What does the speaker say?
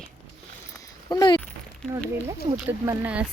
ಉಂಡು ನೋಡ್ರಿ ಇಲ್ಲ ಹುತ್ತದ ಮನ್ನ.